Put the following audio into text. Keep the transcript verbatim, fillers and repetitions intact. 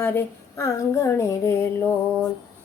રે આંગણે રે લોલ.